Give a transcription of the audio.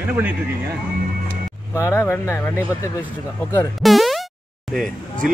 என்ன பண்ணிட்டு இருக்கீங்க? வாடா வெண்ணெய், வெண்ணெய் பற்றி பேசிட்டு இருக்கோம், உட்காரு.